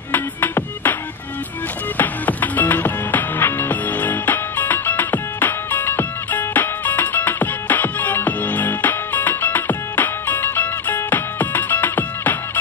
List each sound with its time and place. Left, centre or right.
0.1 s music: left
2.0 s music: left